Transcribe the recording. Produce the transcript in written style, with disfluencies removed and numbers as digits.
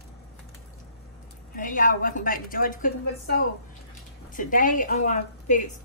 Hey y'all, welcome back to Georgia Cooking with Soul. Today I'm gonna fix